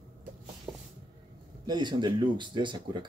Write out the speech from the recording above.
La edición deluxe de Sakura.